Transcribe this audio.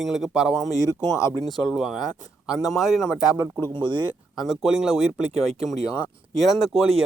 பரவாமல் இருக்கும் அப்படின்னு சொல்லுவாங்க. அந்த மாதிரி நம்ம டேப்லெட் கொடுக்கும்போது அந்த கோழிங்களை உயிர் பிழைக்க வைக்க முடியும். இறந்த கோழி.